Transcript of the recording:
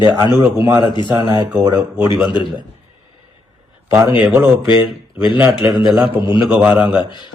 அனுரகுமார திசாநாயக்கோட ஓடி வந்துருங்க. பாருங்க எவ்வளோ பேர் வெளிநாட்டில இருந்தெல்லாம் இப்போ முன்னுக்கு வராங்க.